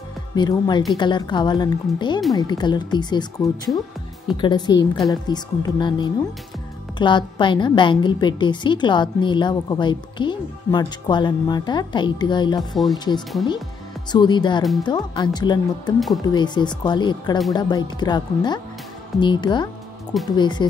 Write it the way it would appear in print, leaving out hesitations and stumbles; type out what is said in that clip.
మీరు multi colour కావాలనుకుంటే multi colour తీసేసుకోవచ్చు. ఇక్కడ సేమ్ కలర్ తీసుకుంటున్నాను నేను. క్లాత్ పైన బ్యాంగిల్ పెట్టేసి క్లాత్ని ఇలా ఒకవైపుకి మడుచుకోవాలన్నమాట. టైట్గా ఇలా ఫోల్డ్ చేసుకొని సూది దారంతో అంచులను మొత్తం కుట్టు వేసేసుకోవాలి. ఎక్కడ కూడా బయటికి రాకుండా నీట్గా కుట్టు వేసే.